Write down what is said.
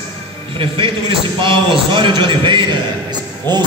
Prefeito Municipal Osório de Oliveira, ou